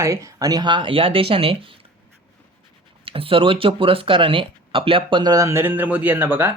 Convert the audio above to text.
आहे आणि हा या देशाने सर्वोच्च पुरस्काराने आपल्या पंतप्रधान नरेंद्र मोदी यांना बघा.